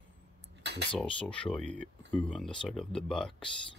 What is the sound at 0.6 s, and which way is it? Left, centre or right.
Cutlery, right.